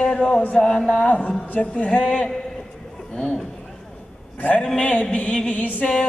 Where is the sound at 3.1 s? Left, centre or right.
Left.